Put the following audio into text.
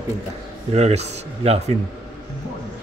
Pinta. Yo creo que es ya fin.